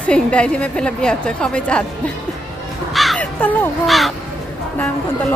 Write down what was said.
สิ่งใดที่ไม่เป็นระเบียบจะเข้าไปจัด ตลกอ่ะ นางคนตลก